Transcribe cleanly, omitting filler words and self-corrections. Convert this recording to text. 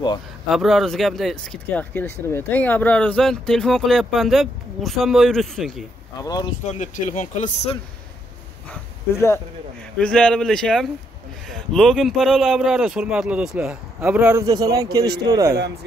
Bor. Abrorizga bunday скидка qilib kelishtirib ayting. Abrorizdan telefon qilyapman deb xursand bo'lib yurishsin keyin. Abror Rustam deb telefon qilishsin. O'zlari bilisham. Login parol Abroriz, hurmatli do'stlar. Abroriz desalar kelishtiraveradi.